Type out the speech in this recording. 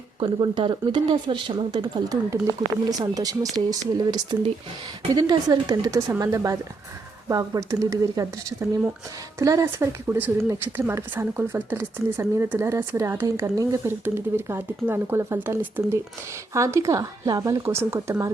కనుగొంటారు. మిథున రాశి వారి శ్రమకు తగిన ఫలితం ఉంటుంది. కుటుంబంలో సంతోషము, శ్రేయస్సు వెలువరిస్తుంది. మిథున రాశి వారికి తండ్రితో సంబంధం బాగుపడుతుంది. ఇది వీరికి అదృష్ట సమయము. తులారాశి వారికి కూడా సూర్యుని నక్షత్ర మార్పు సానుకూల ఫలితాలు ఇస్తుంది. ఈ సమయంలో తులారాశి వారి ఆదాయం గణనీయంగా పెరుగుతుంది. ఇది వీరికి ఆర్థికంగా అనుకూల ఫలితాలు ఇస్తుంది. ఆర్థిక లాభాల కోసం కొత్త మార్గాలు.